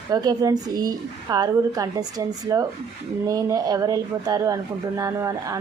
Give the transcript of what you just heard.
Okay friends, ఈ ఆరుగురు కంటెస్టెంట్స్లో నేను ఎవరు వెళ్ళిపోతారు అనుకుంటున్నాను.